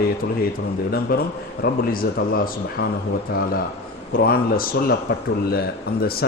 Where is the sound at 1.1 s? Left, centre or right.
Left.